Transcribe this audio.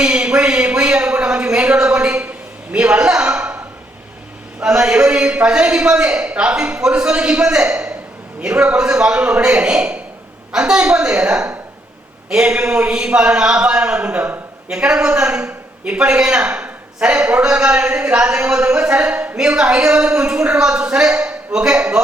పోయి పోయి అనుకుంటా మంచి మెయిన్ రోడ్లో పోండి. మీ వల్ల మరి ఎవరి ప్రజలకి ఇబ్బందే, ట్రాఫిక్ పోలీసు వాళ్ళకి ఇబ్బందే, మీరు కూడా పోలీసు వాళ్ళు కూడా ఒకటే కానీ అంతా ఇబ్బందే కదా. ఏ మేము ఈ పాలన ఆ పాలన అనుకుంటాం, ఎక్కడ పోతుంది? ఇప్పటికైనా సరే ప్రోటోకాల్ అనేది మీ రాజ్యాంగబద్ధంగా సరే మీ యొక్క హై లెవెల్కి ఉంచుకుంటారు కావచ్చు, సరే ఓకే.